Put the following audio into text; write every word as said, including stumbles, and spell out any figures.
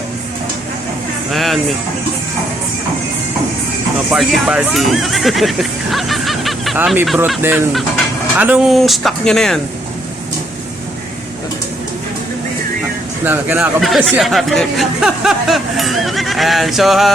Ayan. May, oh, party party. Ah, may broth din. Anong stock nyo na yan? Na, kinakabahan si ate. Ayan, so.